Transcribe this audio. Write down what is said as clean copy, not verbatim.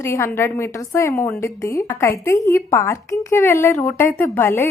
300 metres ఏమో ఉండిద్ది. నాకైతే ఈ పార్కింగ్ కి వెళ్ళే రూట్ అయితే భలే.